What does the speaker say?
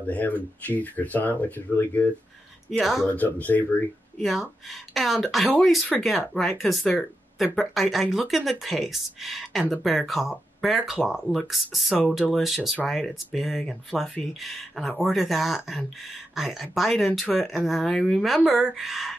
The ham and cheese croissant, which is really good. Yeah. If you want something savory. Yeah. And I always forget, right? Because I look in the case and the Bearclaw looks so delicious, right? It's big and fluffy. And I order that and I bite into it. And then I remember